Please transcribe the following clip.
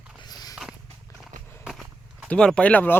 तुम्हाला पहिला ब्लॉग.